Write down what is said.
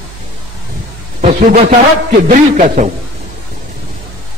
په صوبه سرحد کې درې کسه وو.